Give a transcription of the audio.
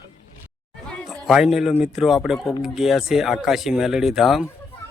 Final મિત્રો, આપણે પહોંચી ગયા છે આકાશી મેલડી ધામ.